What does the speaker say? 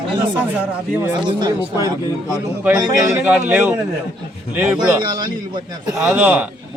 35 కేజీల కార్డు లేవు, లేవు ఇప్పుడు. కాదు.